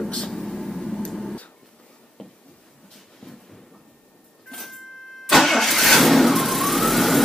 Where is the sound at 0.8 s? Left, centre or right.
Centre.